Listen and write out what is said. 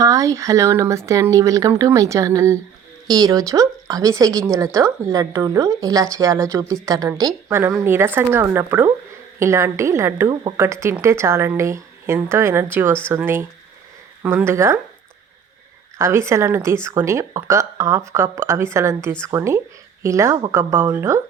Hi, hello, నమస్తే అండి. Welcome to my channel. ఈరోజు అవిసె గింజలతో లడ్డూలు ఎలా చేయాలో చూపిస్తానండి. మనం నీరసంగా ఉన్నప్పుడు ఇలాంటి లడ్డు ఒక్కటి తింటే చాలండి, ఎంతో ఎనర్జీ వస్తుంది. ముందుగా అవిసెలను తీసుకొని ఒక హాఫ్ కప్ అవిసెలను తీసుకొని ఇలా ఒక బౌల్లో.